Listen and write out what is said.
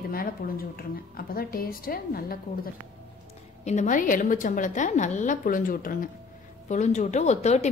இது மேலே புழிஞ்சு விட்ருங்க. அப்போ தான் டேஸ்ட்டு நல்லா கூடுதல். இந்த மாதிரி எலும்புச்சம்பழத்தை நல்லா புழிஞ்சு விட்ருங்க. புழிஞ்சு விட்டு ஒரு 30